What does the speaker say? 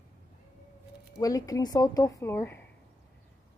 O alecrim soltou flor.